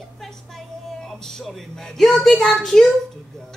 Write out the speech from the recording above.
Brush my hair. I'm sorry, madam. You don't think I'm cute?